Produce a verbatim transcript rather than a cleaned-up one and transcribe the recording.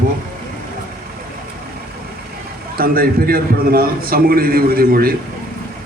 தந்தை பெரியார் பிறந்தநாள் சமூக நீதி உறுதிமொழி.